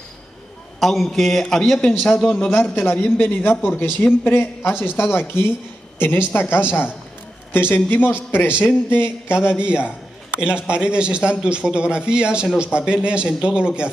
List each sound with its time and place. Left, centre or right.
0.7 s a man's voice: centre
2.5 s a man's voice: left
9.8 s a sound: left
10.4 s a man's voice: centre